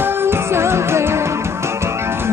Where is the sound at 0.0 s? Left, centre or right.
Right.